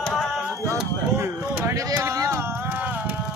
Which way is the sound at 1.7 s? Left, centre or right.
Right.